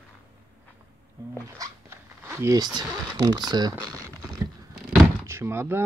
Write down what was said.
Есть функция чемодан.